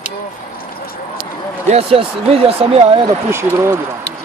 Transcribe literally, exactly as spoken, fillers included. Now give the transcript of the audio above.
Jes, jes, vidio sam ja Edo puši drogu.